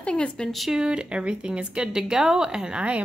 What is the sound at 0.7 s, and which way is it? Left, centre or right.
A woman's voice, right.